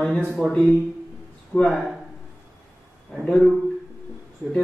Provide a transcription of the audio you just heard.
Minus 14 square under root. So it